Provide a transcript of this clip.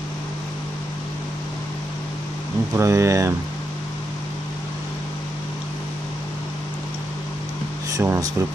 И проверяем. Все у нас.